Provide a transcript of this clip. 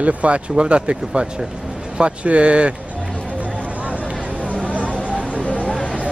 Le faccio, guardate che facce. Facce.